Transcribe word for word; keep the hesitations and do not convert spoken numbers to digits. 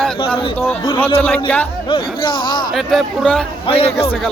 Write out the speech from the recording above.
তার তো লজ্জা লাগিয়া এটা পুরা ভেঙে গেছে।